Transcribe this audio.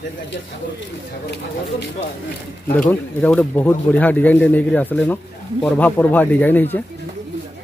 ଦେଖୁନ୍, ଏଇଟା ଗୋଟେ ବହୁତ ବଢ଼ିଆ ଡିଜାଇନଟେ ନେଇକରି ଆସିଲେନ, ପରଭା ପରଭା ଡିଜାଇନ ହେଇଛେ।